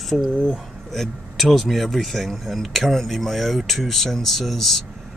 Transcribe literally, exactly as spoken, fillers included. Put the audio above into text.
Four, it tells me everything, and currently my O two sensors.